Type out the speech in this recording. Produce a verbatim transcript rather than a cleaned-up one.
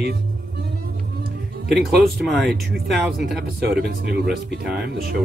Getting close to my two thousandth episode of Instant Noodle Recipe Time, the show.